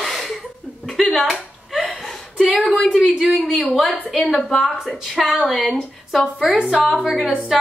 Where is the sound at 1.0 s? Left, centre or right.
Centre.